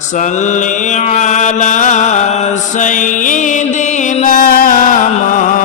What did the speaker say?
সাল্লি আলা সাইয়্যিদিনা।